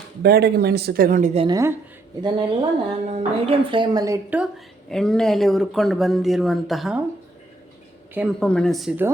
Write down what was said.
ಬ್ಯಾಡಗಿ ಮೆಣಸು ತಗೊಂಡಿದ್ದೇನೆ. ಇದನ್ನೆಲ್ಲ ನಾನು ಮೀಡಿಯಮ್ ಫ್ಲೇಮಲ್ಲಿಟ್ಟು ಎಣ್ಣೆಯಲ್ಲಿ ಹುರ್ಕೊಂಡು ಬಂದಿರುವಂತಹ ಕೆಂಪು ಮೆಣಸಿದು.